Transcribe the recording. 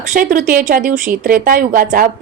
अक्षय तृतीयेच्या दिवशी त्रेतायुगाचा.